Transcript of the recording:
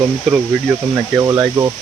તો મિત્રો, વિડીયો તમને કેવો લાગ્યો?